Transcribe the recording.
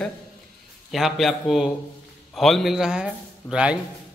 यहाँ पे आपको हॉल मिल रहा है, ड्राइंग।